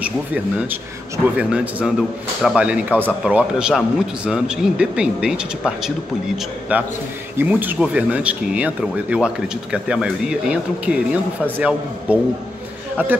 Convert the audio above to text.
Os governantes andam trabalhando em causa própria já há muitos anos, independente de partido político, tá? E muitos governantes que entram, eu acredito que até a maioria, entram querendo fazer algo bom. Até